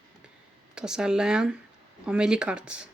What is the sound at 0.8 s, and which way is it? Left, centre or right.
Speech, centre.